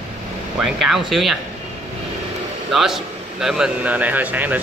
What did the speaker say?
Quảng cáo một xíu nha. Đó, để mình này hơi sáng để.